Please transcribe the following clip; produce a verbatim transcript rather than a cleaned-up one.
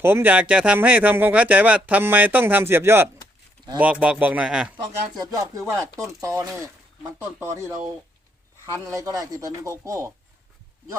ผมอยากจะทำให้ทำความเข้าใจว่าทำไมต้องทำเสียบยอด บอกบอกบอกหน่อยอ่ะ ต้องการเสียบยอดคือว่าต้นตอนี่มันต้นตอที่เรา พันอะไรก็ได้ที่เป็นโกโก้ ยอด